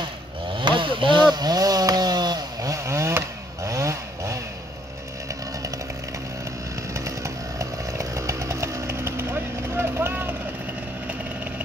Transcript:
Watch it, Bob.